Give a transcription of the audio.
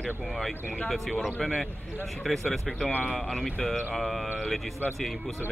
Ai Comunității Europene și trebuie să respectăm anumită legislație impusă de